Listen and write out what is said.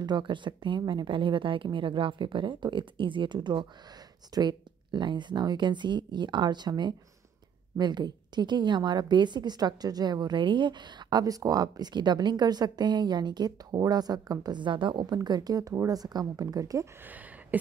Draw कर सकते हैं। मैंने पहले ही बताया कि मेरा ग्राफ पेपर है तो it's easier to draw straight lines। Now you can see ये आर्च हमें मिल गई, ठीक है। ये हमारा बेसिक स्ट्रक्चर जो है वो रेडी है। अब इसको आप इसकी डबलिंग कर सकते हैं, यानी कि थोड़ा सा कंपास ज़्यादा ओपन करके और थोड़ा सा कम ओपन करके।